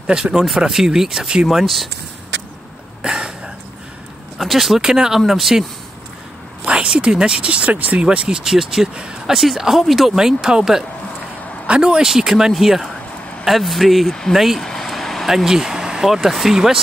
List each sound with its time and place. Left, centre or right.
0.0 s speech: right
1.6 s speech: centre
3.0 s a sound: centre
4.4 s speech: centre
6.6 s speech: right
7.7 s speech: right
8.0 s speech: right
8.5 s speech: centre
10.1 s speech: centre
11.8 s speech: centre
14.6 s a sound: centre
15.2 s speech: centre